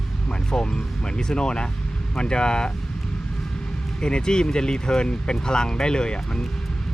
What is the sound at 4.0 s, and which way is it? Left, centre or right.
Speech, left.